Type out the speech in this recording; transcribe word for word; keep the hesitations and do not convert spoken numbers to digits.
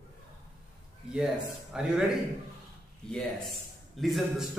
Yes. Are you ready? Yes. Listen the story.